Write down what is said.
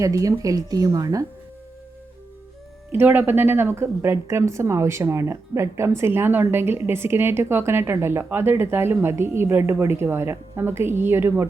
അധികം ഹെൽത്തിയുമാണ്. ഇതോടൊപ്പം തന്നെ നമുക്ക് ബ്രെഡ് ക്രംസും ആവശ്യമാണ്. ബ്രെഡ് ക്രംസ് ഇല്ലാന്നുണ്ടെങ്കിൽ ഡെസിഗ്നേറ്റഡ് കോക്കനട്ട് ഉണ്ടല്ലോ, അതെടുത്താലും മതി ഈ ബ്രെഡ് പൊടിക്ക് പകരം. നമുക്ക് ഈ ഒരു